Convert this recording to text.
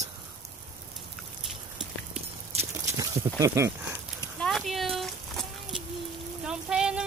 Love you. Don't play in the